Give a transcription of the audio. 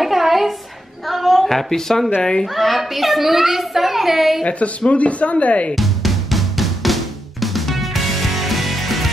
Hi guys. Happy Sunday. Happy Smoothie Sunday. It's a smoothie Sunday.